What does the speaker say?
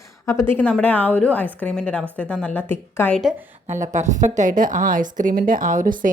അപ്പോഴത്തേക്ക് നമ്മുടെ ആ ഒരു ഐസ്ക്രീമിന്റെ ഒരു അവസ്ഥ നല്ല തിക്കായിട്ട് നല്ല പെർഫെക്റ്റായിട്ട് ആ ഐസ്ക്രീമിന്റെ ആ ഒരു സെയിം.